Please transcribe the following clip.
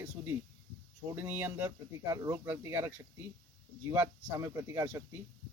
સુધી છોડની અંદર રોગ પ્રતિકારક શક્તિ, જીવાત સામે પ્રતિકાર શક્તિ.